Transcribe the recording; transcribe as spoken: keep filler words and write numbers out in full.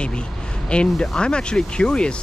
Maybe. And I'm actually curious.